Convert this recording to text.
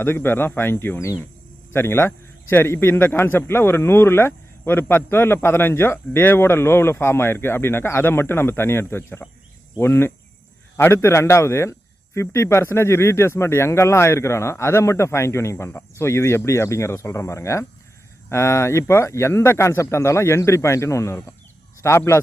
அதுக்கு பேர் தான் ஃபைன் டியூனிங். சரிங்களா? சரி, இப்போ இந்த கான்செப்டில் ஒரு 100ல் ஒரு 10ஓ இல்லை 15ஓ டேவோட லோவில் ஃபார்ம் ஆயிருக்கு அப்படின்னாக்கா அதை மட்டும் நம்ம தனியாக எடுத்து வச்சிடறோம் ஒன்று. அடுத்து ரெண்டாவது 50% ரீட்ரேஸ்மெண்ட் எங்கெல்லாம் ஆயிருக்கிறானோ அதை மட்டும் ஃபைன் டியூனிங் பண்ணுறோம். ஸோ இது எப்படி அப்படிங்கிறத சொல்கிறேன் பாருங்க. இப்போ எந்த கான்செப்டாக இருந்தாலும் என்ட்ரி பாயிண்ட்டுன்னு ஒன்று இருக்கும். Stop loss.